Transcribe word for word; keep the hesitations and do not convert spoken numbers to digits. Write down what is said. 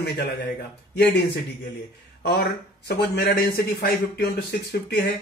में चला जाएगा, ये डेंसिटी के लिए। और सपोज मेरा density five fifty to six fifty है।